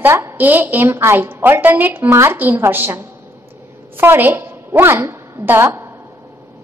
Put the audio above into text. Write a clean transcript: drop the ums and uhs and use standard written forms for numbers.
The AMI, alternate mark inversion. For a 1, the